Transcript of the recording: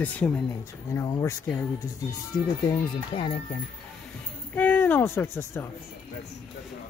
It's human nature, you know, when we're scared, we just do stupid things and panic and all sorts of stuff.